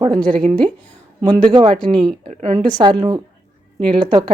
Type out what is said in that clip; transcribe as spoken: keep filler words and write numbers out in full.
జరిగింది. ముందుగా వాటిని రెండు సార్లు నీళ్ళతో.